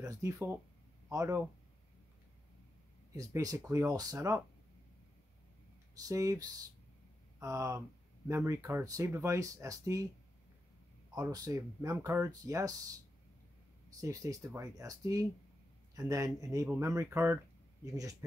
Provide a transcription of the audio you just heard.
As default. Auto is basically all set up. Saves, memory card save device, SD, autosave memcards, yes, save states device, SD, and then enable memory card. You can just pick.